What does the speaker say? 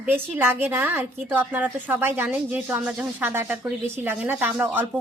বেশি লাগে না আর কি। তো আপনারা তো সবাই জানেন, যেহেতু আমরা যখন সাদা আটার করি বেশি লাগে না, তা আমরা অল্প।